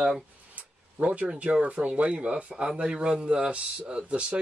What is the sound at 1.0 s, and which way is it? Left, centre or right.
Speech, right.